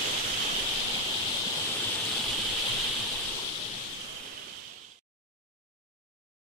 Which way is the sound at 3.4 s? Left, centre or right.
Left.